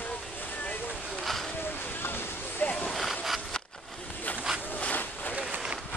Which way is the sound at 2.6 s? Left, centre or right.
Left.